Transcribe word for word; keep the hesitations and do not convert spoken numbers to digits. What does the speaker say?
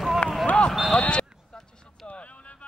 Chodźcie.